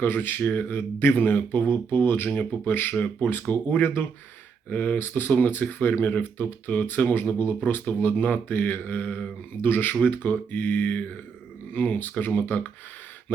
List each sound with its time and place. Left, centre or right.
0.0 s speech: left
4.9 s speech: left